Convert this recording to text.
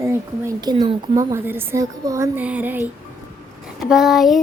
നിൽക്കുമ്പോൾ എനിക്ക് നോക്കുമ്പോൾ മദ്രസക്ക് പോകാൻ നേരമായി. അപ്പോൾ.